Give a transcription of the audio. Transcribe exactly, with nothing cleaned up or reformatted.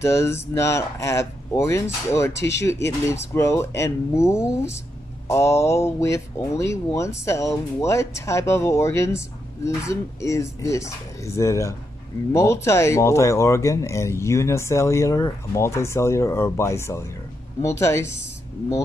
Does not have organs or tissue. It lives, grows, and moves all with only one cell. What type of organism is this? Is it a multi multi-organ and unicellular, multicellular, or bicellular? Multi.